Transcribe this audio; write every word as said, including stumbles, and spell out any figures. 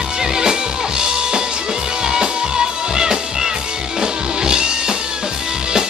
You. True love.